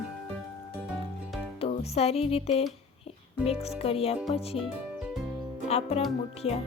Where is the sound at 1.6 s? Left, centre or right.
Left.